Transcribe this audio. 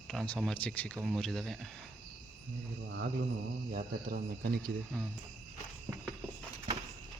Transformer ಚಿಕ್ಕ ಚಿಕ್ಕ ಮೂರಿದ್ದಾವೆ. ಆಗ್ಲೂ ಯಾವ ಥರ ಮೆಕ್ಯಾನಿಕ್ ಇದೆ. ಹಾಂ.